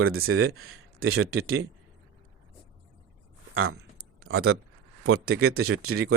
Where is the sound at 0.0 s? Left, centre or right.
Right.